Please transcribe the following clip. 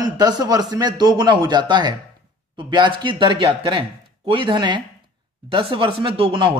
10 वर्ष में 2 गुना हो जाता है तो ब्याज की दर ज्ञात करें। कोई धन है 10 वर्ष में 2 गुना हो।